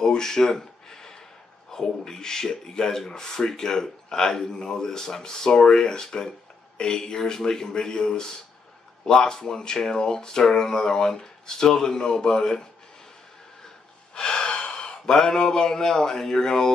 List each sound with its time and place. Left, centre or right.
0.0 s a sound: centre
1.7 s speech: centre
14.1 s gasp: left
15.1 s speech: centre